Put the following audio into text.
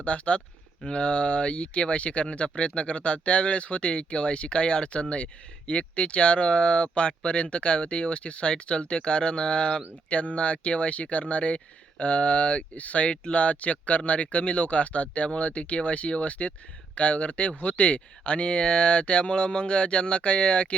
असतात, eKYC करण्याचा प्रयत्न करतात. त्यावेळेस होते eKYC, काही अडचण नाही. 1 ते 4 पहाटपर्यंत काय होते, व्यवस्थित साईट चालते, कारण त्यांना KYC करणारे, साईटला चेक करणारे कमी लोक असतात, त्यामुळं ते KYC व्यवस्थित काय करते होते. आणि त्यामुळं मग ज्यांना काही.